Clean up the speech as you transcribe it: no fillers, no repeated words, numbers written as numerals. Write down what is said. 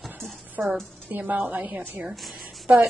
for the amount I have here. But